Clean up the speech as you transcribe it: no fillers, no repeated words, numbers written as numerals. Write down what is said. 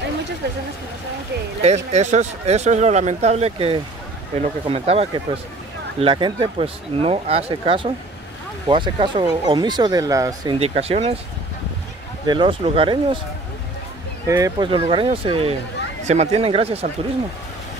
Hay muchas personas que no saben que Eso es lo lamentable, que lo que comentaba, que pues la gente pues no hace caso o hace caso omiso de las indicaciones de los lugareños. Pues los lugareños se mantienen gracias al turismo.